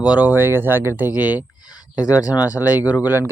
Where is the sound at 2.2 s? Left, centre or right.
Left.